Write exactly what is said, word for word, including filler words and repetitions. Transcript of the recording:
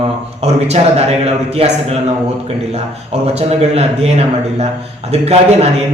ಅವ್ರ ವಿಚಾರಧಾರೆಗಳ, ಅವ್ರ ಇತಿಹಾಸಗಳನ್ನ ನಾವು ಓದ್ಕೊಂಡಿಲ್ಲ, ಅವ್ರ ವಚನಗಳನ್ನ ಅಧ್ಯಯನ ಮಾಡಿಲ್ಲ. ಅದಕ್ಕಾಗಿ ನಾನು ಏನು.